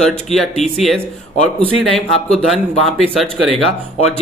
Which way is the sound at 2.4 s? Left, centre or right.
Centre.